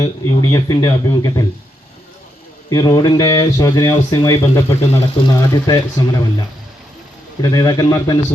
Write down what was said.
UDFന്റെ ആഭിമുഖ്യത്തിൽ ഈ റോഡിന്റെ ശോചനീയാവസ്ഥയുമായി ബന്ധപ്പെട്ട് നടക്കുന്ന ആദ്യത്തെ സമരമല്ല. ഇവിടെ നേതാക്കന്മാർ തന്നെ.